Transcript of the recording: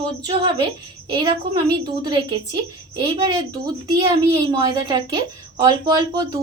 সহ্য হবে এইরকম আমি দুধ রেখেছি। এইবারে দুধ দিয়ে আমি এই ময়দাটাকে অল্প অল্প দুধ।